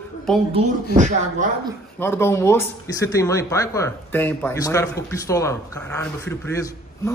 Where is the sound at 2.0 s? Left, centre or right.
Centre.